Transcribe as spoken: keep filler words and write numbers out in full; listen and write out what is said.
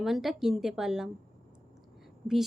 ডায়মন্ডটা কিনতে পারলাম।